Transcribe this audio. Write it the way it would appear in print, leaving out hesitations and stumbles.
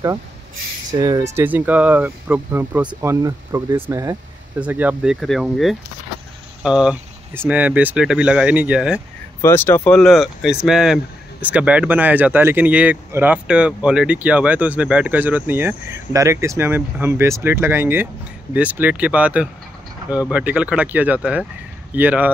का स्टेजिंग का on progress में है, जैसा कि आप देख रहे होंगे। इसमें बेस प्लेट अभी लगाया नहीं गया है। First of all इसमें इसका बेड बनाया जाता है, लेकिन ये राफ्ट ऑलरेडी किया हुआ है तो इसमें बेड का ज़रूरत नहीं है। डायरेक्ट इसमें हम बेस प्लेट लगाएंगे। बेस प्लेट के बाद वर्टिकल खड़ा किया जाता है। ये रहा।